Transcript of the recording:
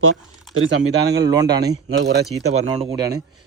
ഇപ്പോൾ ഇത്രയും സംവിധാനങ്ങൾ ഉള്ളതുകൊണ്ടാണ് നിങ്ങൾ കുറേ ചീത്ത പറഞ്ഞുകൊണ്ടും കൂടിയാണ്.